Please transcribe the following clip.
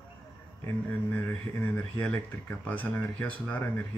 En energía eléctrica. Pasa la energía solar a energía.